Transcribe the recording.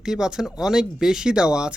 দেখতেই পাচ্ছেন অনেক বেশি দেওয়া আছে।